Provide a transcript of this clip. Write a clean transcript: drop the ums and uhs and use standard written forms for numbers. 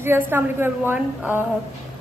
जी अस्सलाम वालेकुम एवरीवन।